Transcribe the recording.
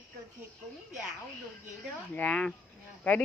Thì cũng dạo đồ gì đó. Dạ. Rồi đi.